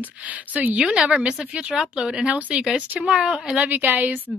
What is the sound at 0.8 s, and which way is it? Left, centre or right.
Speech, centre.